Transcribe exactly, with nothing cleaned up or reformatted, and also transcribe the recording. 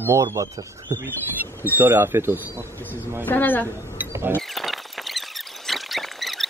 More butter. Victoria, afiyet olsun. Sana da.